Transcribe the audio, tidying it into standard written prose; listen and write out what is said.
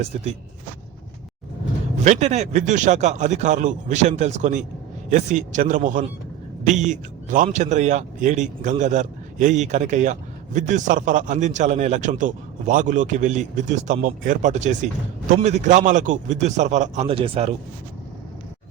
పరిస్థితి. వెంటనే విద్యుత్ శాఖ అధికారులు విషయం తెలుసుకొని SC Chandramohan, DE Ramachandraiah, AD Gangadhar, AE Kanakaiah విద్యుత్ సరఫరా అందించాలనే లక్ష్యంతో వాగులోకి వెళ్లి విద్యుత్ స్తంభం ఏర్పాటు చేసి 9 గ్రామాలకు విద్యుత్ సరఫరా అందజేశారు.